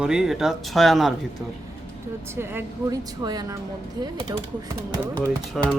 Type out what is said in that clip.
এটা 6 আনার ভিতর। এটা হচ্ছে 1 ভরি 6 আনার মধ্যে, এটাও খুব সুন্দর। 1 ভরি 6 আনার।